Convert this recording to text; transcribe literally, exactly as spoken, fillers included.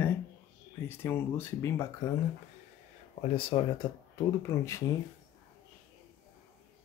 Né? Eles têm um lustre bem bacana. Olha só, já tá tudo prontinho.